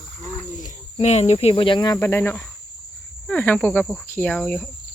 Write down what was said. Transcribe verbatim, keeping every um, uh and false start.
แม่นอยู่พี่บ่อยากงามปานใดเนาะอ่าทางผู้กับผู้เขียวอยู่